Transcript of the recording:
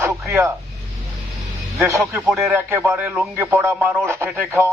শুকরিয়া যে সখীপুরের একেবারে লুঙ্গি পড়া মানুষ, খেটে খাওয়া।